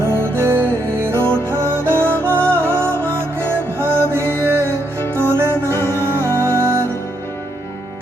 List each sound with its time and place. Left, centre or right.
0.1 s music: right
1.1 s music: left
1.5 s music: right
5.7 s music: left
6.3 s music: right